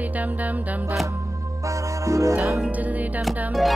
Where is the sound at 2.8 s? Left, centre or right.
Right.